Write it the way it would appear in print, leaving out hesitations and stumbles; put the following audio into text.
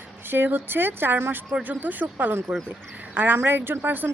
সে হচ্ছে 4 মাস পর্যন্ত শোক পালন করবে। আর আমরা একজন পার্সন।